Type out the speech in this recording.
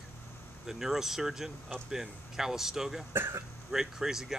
the neurosurgeon up in Calistoga. Great crazy guy.